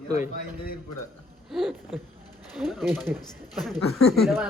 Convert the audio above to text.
പോയി.